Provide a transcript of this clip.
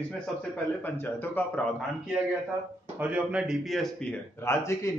इसमें सबसे पहले पंचायतों का प्रावधान किया गया था और जो अपना DPSP है, राज्य के।